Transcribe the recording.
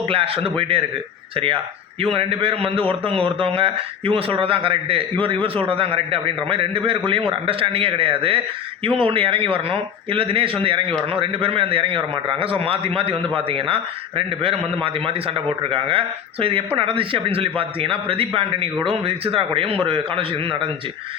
Clash வந்து போயிட்டே இருக்குது. சரியா? இவங்க ரெண்டு பேரும் வந்து ஒருத்தவங்க ஒருத்தவங்க இவங்க சொல்கிறது தான் கரெக்டு, இவர் இவர் சொல்கிறது தான் கரெக்டு அப்படின்ற மாதிரி ரெண்டு பேருக்குள்ளேயும் ஒரு அண்டர்ஸ்டாண்டிங்கே கிடையாது. இவங்க ஒன்று இறங்கி வரணும், இல்லை தினேஷ் வந்து இறங்கி வரணும். ரெண்டு பேருமே வந்து இறங்கி வர மாட்டாங்க. ஸோ மாற்றி மாற்றி வந்து பார்த்தீங்கன்னா ரெண்டு பேரும் வந்து மாற்றி மாற்றி சண்டை போட்டிருக்காங்க. ஸோ இது எப்போ நடந்துச்சு அப்படின்னு சொல்லி பார்த்தீங்கன்னா, பிரதீப் ஆண்டனி கூட விசித்ரா கூடயும் ஒரு கான்வர்சேஷன் நடந்துச்சு.